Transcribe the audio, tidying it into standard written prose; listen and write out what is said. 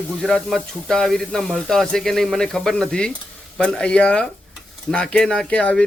ગુજરાતમાં છૂટા આવી રીતના મળતા હશે કે નહીં મને ખબર નથી, પણ અહીંયા નાકે નાકે આવી.